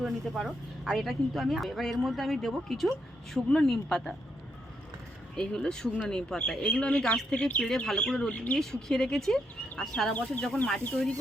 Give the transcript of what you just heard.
নিতে পারো। আর এটা কিন্তু আমি এবার এর মধ্যে আমি দেবো কিছু শুকনো নিম পাতা। এই হলো শুকনো নিম পাতা। এগুলো আমি গাছ থেকে পেড়ে ভালো করে রোদ দিয়ে শুকিয়ে রেখেছি। আর সারা বছর যখন মাটি তৈরি